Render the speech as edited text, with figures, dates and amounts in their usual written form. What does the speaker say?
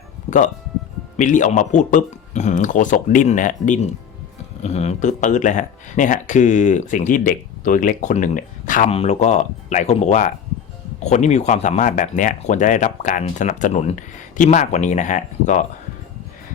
ก็ มิลลี่ออกมาพูดปุ๊บโฆษกดิ้นนะฮะดิ้น ตืดตืดเลยฮะเนี่ยฮะคือสิ่งที่เด็กตัวเล็กคนหนึ่งเนี่ยทำแล้วก็หลายคนบอกว่า คนที่มีความสามารถแบบเนี้ยควรจะได้รับการสนับสนุนที่มากกว่านี้นะฮะก็